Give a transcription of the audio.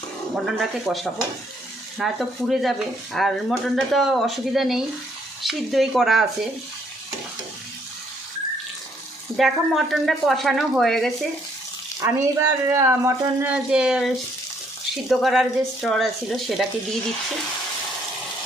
মটনটাকে কষাবো, নয়তো পুড়ে যাবে। আর মটনটা তো অসুবিধা নেই, সিদ্ধই করা আছে। দেখো মটনটা কষানো হয়ে গেছে। আমি এবার মটন যে সিদ্ধ করার যে স্ট্রটা ছিল সেটাকে দিয়ে দিচ্ছি।